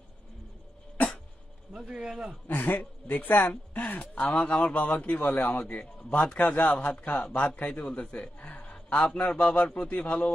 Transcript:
দেখছেন আমাকে আমার বাবা কি বলে আমাকে, ভাত খা যা, ভাত খা, ভাত খাইতে বলতেছে। আপনার বাবার প্রতি ভালো।